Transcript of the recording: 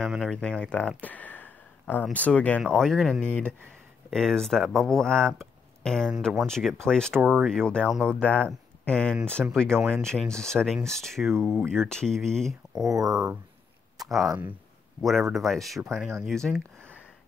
And everything like that. So again, all you're going to need is that Bubble app, and once you get Play Store, you'll download that and simply go in, change the settings to your TV or whatever device you're planning on using.